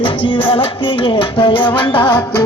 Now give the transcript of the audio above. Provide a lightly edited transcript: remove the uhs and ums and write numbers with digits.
விளக்கு ஏத்த எவன்டா.